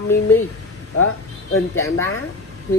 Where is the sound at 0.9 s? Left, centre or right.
Left.